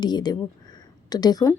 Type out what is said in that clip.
দিয়ে দেব। তো দেখুন।